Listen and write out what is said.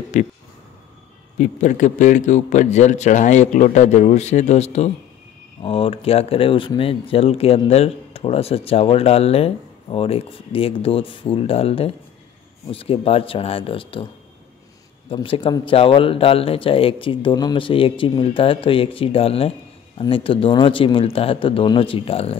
People के पेड़ के ऊपर जल चढ़ाएं एक लोटा ज़रूर से दोस्तों। और क्या करें, उसमें जल के अंदर थोड़ा सा चावल डाल लें और एक दो फूल डाल दें, उसके बाद चढ़ाएं दोस्तों। कम से कम चावल डाल लें, चाहे एक चीज़, दोनों में से एक चीज़ मिलता है तो एक चीज़ डाल लें, नहीं तो दोनों चीज़ मिलता है तो दोनों चीज़ डाल लें।